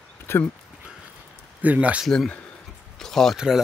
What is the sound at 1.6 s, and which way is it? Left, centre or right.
Speech, centre.